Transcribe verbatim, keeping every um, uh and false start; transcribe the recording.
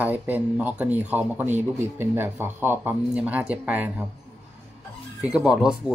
ช้เป็นมะฮอกกานีคอมะฮอกกานีลูกบิดเป็นแบบฝาครอบปั๊ม Yamaha Japan ครับ fingerboard rosewood.